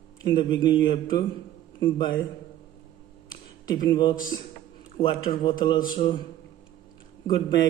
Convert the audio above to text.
In the beginning you have to buy tiffin box, water bottle also, good bag.